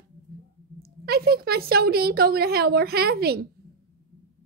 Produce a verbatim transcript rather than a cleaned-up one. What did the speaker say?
I think my soul didn't go to hell or heaven.